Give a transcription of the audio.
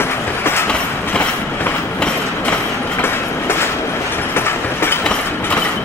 (no speech)